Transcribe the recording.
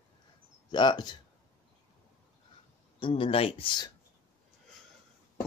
That and the lights.